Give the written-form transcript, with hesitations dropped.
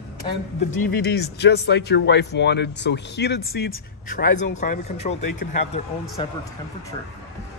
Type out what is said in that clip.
And the DVDs just like your wife wanted. So heated seats, tri-zone climate control, they can have their own separate temperature.